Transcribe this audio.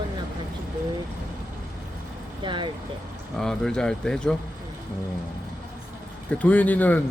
같이 놀자 할 때. 아, 놀자 할 때 해줘? 어. 그 도윤이는.